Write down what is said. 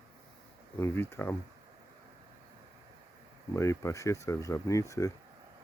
Witam w mojej pasiece w Żabnicy.